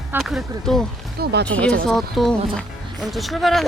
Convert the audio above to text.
아, 그래 그래. 또 또 맞아. 뒤에서 또 맞아. 먼저 출발하는.